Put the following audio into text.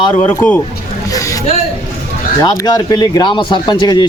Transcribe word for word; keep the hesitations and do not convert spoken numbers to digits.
ఆరు వరకు యాదగారిపల్లి గ్రామ సర్పంచ్గా చేసి.